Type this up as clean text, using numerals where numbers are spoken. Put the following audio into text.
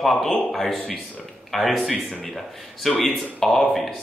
봐도 알 수 있어요. 알 수 있습니다. So it's obvious.